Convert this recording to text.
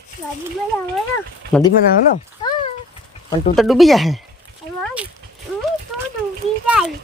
નદીમાં નાહવાનો? પણ તું તો ડૂબી જાય. હું તો ડૂબી જાય.